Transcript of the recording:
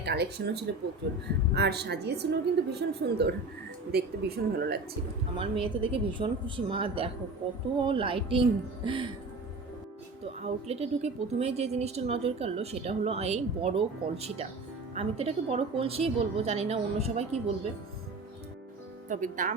কালেকশনও ছিল প্রচুর, আর সাজিয়েছিল কিন্তু ভীষণ সুন্দর, দেখতে ভীষণ ভালো লাগছিল। আমার মেয়ে তো দেখে ভীষণ খুশি, মা দেখো কত লাইটিং। তো আউটলেটে ঢুকে প্রথমেই যে জিনিসটা নজর কাড়লো সেটা হলো এই বড় কলসিটা। আমি তো এটাকে বড় কলসিই বলবো, জানি না অন্য সবাই কি বলবে, তবে দাম।